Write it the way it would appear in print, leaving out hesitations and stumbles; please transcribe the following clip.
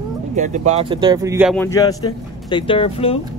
You got the box of Theraflu. You got one, Justin? Say Theraflu.